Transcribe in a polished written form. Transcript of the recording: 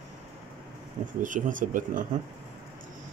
مثل ما تشوفون ثبتناها.